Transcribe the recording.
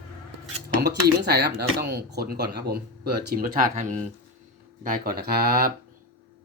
หอมผักชีเพิ่งใส่ครับเราต้องคนก่อนครับผมเพื่อชิมรสชาติให้มัน ได้ก่อนนะครับ